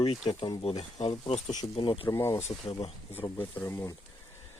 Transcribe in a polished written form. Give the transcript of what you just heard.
Квітня там буде. Але просто щоб воно трималося, треба зробити ремонт.